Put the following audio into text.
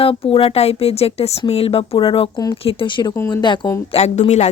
পোড়া টাইপের যে একটা স্মেল বা পোড়া রকম খেতে সেরকম কিন্তু একদমই লাগে।